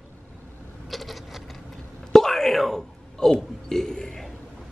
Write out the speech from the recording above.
Bam! Oh yeah.